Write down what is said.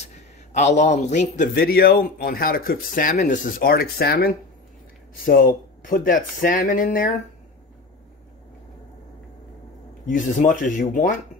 I'll link the video on how to cook salmon. This is Arctic salmon. So put that salmon in there. Use as much as you want.